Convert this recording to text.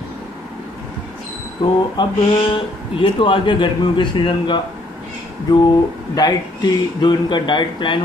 तो अब ये तो आ गया गर्मियों के सीज़न का जो डाइट थी, जो इनका डाइट प्लान।